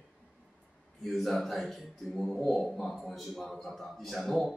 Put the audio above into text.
ユーザー体験というものを、コンシューマーの方、自社の